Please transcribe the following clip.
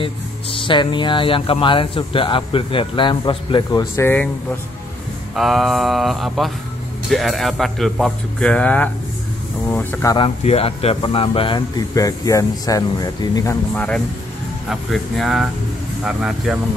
Xenia yang kemarin sudah upgrade headlamp plus black housing, terus DRL paddle pop juga. Oh, sekarang dia ada penambahan di bagian sen. Jadi ini kan kemarin upgrade-nya karena dia.